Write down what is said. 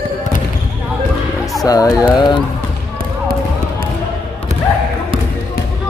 Sayang.